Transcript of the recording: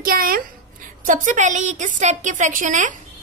क्या है? सबसे पहले ये किस टाइप के फ्रैक्शन है?